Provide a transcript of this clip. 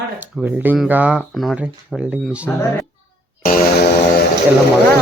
ವೆಲ್ಡಿಂಗ ನೋಡ್ರಿ, welding machine ಎಲ್ಲ.